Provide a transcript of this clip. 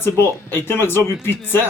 Bo ej, Tymek zrobił pizzę.